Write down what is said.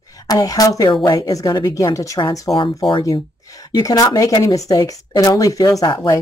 And a healthier way is going to begin to transform for you. You cannot make any mistakes. It only feels that way.